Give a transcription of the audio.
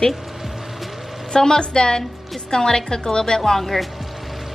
See? It's almost done. Just gonna let it cook a little bit longer.